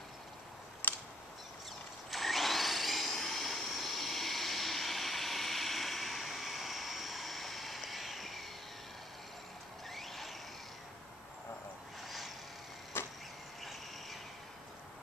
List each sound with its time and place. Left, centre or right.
0.8 s a sound: left
2.0 s vacuum cleaner: centre
9.8 s vehicle: centre
12.9 s vehicle: left